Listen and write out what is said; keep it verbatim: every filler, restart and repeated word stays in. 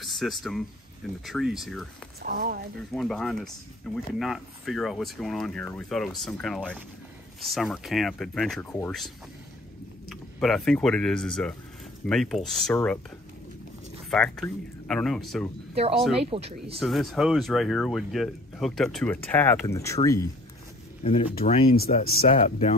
System in the trees here. It's odd. There's one behind us, and we could not figure out what's going on here. We thought it was some kind of like summer camp adventure course. But I think what it is is a maple syrup factory. I don't know. So they're all so, maple trees. So this hose right here would get hooked up to a tap in the tree, and then it drains that sap down.